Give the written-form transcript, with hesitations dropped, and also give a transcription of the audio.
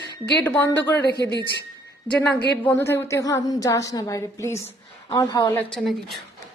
Gate বন্ধ করে রেখে দিয়েছি যে না, গেট বন্ধ থাকবে, তুই এখন যাস না বাইরে প্লিজ, আমার ভালো লাগছে না কিছু।